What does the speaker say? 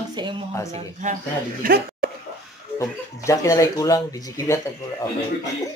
Sa imo Ah, sige. Ha. Kana DJ Kibiyat. Kung Jackie na lang kulang, DJ Kibiyat ang kulang. Okay.